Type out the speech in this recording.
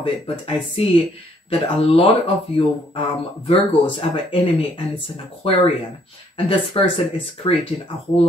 It, but I see that a lot of you Virgos have an enemy and it's an Aquarian. And this person is creating a whole